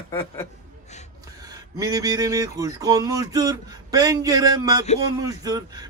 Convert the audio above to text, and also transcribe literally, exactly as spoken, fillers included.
Mini bir kuş konmuştur, pencereme konmuştur.